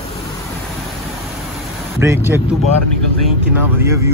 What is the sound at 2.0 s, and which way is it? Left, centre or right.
Speech, centre.